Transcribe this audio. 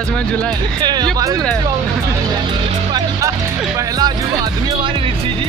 आसमान झूला है, ये पुल है। पहला जो आदमी हमारे ऋषि जी।